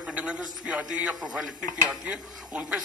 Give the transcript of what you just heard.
Epidemiologist की आती है या प्रोफाइलेक्टिक की आती है, उन पे।